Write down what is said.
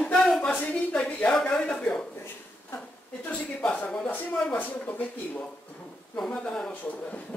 Juntaron para hacer guita y ahora cada vez está peor. Entonces, ¿qué pasa? Cuando hacemos algo así autogestivo, nos matan a nosotros.